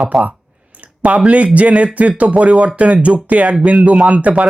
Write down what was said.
Public যে নেতৃত্ব পরিবর্তনের যুক্তি এক বিন্দু মানতে পারে।